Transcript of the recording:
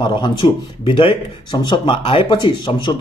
रहन्छु। विधेयक संसदमा आएपछि संशोधन।